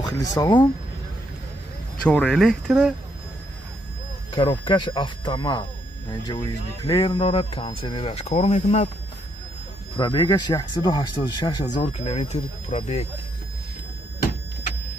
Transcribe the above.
Дохили салон 4 электро, коробкаш автомат. Инҷа USB плеер дорад, кондиционераш кор мекунад. Пробегаш 186 000 километр пробег.